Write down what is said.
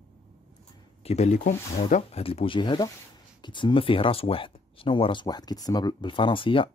كيبان لكم هذا البوجي هذا كيتسمى فيه راس واحد. شنو هو راس واحد؟ كيتسمى بالفرنسيه.